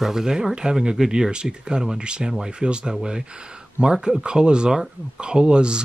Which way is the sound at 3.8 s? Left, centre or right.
Right.